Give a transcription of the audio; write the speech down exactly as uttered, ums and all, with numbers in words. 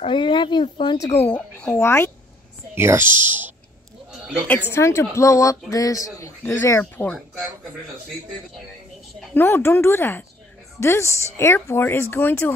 Are you having fun to go Hawaii? Yes. It's time to blow up this this airport. No, don't do that. This airport is going to.